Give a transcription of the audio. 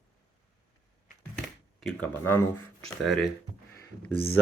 Kilka bananów, 4.